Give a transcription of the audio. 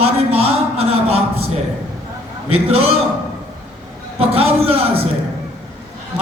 મારી માં અને આ બાપ છે. મિત્રો, પખા ઉજળા છે.